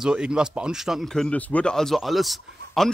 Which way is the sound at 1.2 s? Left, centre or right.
Centre.